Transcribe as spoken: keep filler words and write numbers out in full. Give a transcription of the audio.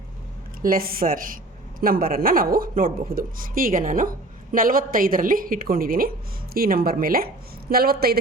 Lesser ನಂಬರನ್ನು ನಾವು ನೋಡಬಹುದು. ಈಗ ನಾನು ನಲವತ್ತೈದರಲ್ಲಿ ಇಟ್ಕೊಂಡಿದ್ದೀನಿ. ಈ ನಂಬರ್ ಮೇಲೆ ನಲವತ್ತೈದು.